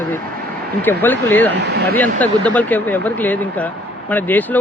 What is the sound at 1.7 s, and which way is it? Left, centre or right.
Speech, right.